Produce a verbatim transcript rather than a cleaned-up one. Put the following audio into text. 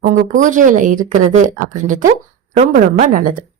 உங்க பூஜையில இருக்கிறது அப்படின்றது ரொம்ப ரொம்ப நல்லது.